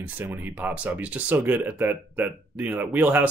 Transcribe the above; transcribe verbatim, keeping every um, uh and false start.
When he pops up. He's just so good at that, that you know, that wheelhouse.